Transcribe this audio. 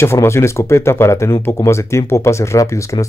Formación escopeta para tener un poco más de tiempo, pases rápidos que no.